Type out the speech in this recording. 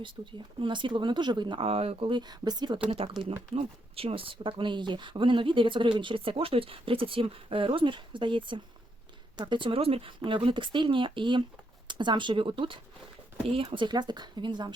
Ось тут є. Ну, на світло воно дуже видно, а коли без світла, то не так видно. Ну, чимось отак вони і є. Вони нові, 900 гривень через це коштують, 37 розмір, здається. Так, 37 розмір. Вони текстильні і замшеві отут. І оцей хлястик, він замшевий.